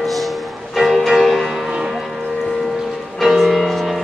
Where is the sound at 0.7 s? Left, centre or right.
Centre.